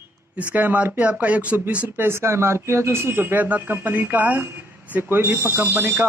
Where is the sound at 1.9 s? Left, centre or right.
Right.